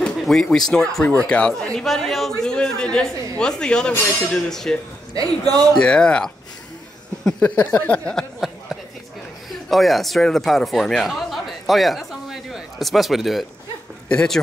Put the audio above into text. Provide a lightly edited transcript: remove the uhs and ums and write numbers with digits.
We snort pre-workout. Anybody else do it? What's the other way to do this shit? There you go. Yeah. That's why you get a good one that tastes good. Oh yeah, straight out of powder form, yeah. Oh, I love it. Oh yeah. That's the only way I do it. It's the best way to do it. Yeah. It hits your